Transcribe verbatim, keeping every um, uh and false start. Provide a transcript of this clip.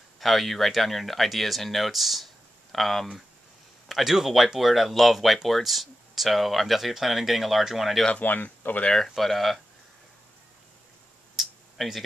How you write down your ideas and notes. Um, I do have a whiteboard. I love whiteboards, so I'm definitely planning on getting a larger one. I do have one over there, but uh, I need to get